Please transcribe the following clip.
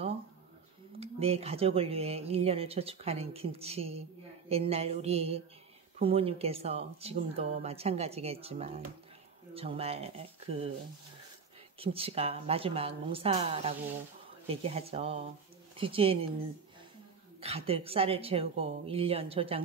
내 가족을 위해 1년을 저축하는 김치. 옛날 우리 부모님께서 지금도 마찬가지겠지만 정말 그 김치가 마지막 농사라고 얘기하죠. 뒤주에는 가득 쌀을 채우고 1년 저장.